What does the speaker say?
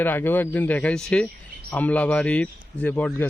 এর আগেও একদিন দেখাইছি আমলাবাড়ির যে বটগাছ।